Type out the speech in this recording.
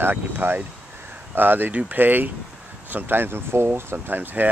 Occupied. They do pay, sometimes in full, sometimes half.